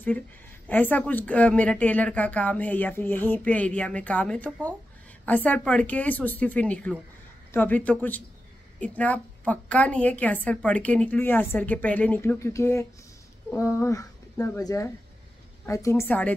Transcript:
फिर ऐसा कुछ मेरा टेलर का काम है या फिर यहीं पे एरिया में काम है तो वो असर पढ़ के सोचती फिर निकलूँ। तो अभी तो कुछ इतना पक्का नहीं है कि असर पढ़ के निकलूँ या असर के पहले निकलूँ, क्योंकि कितना बजा है, I think 10:30।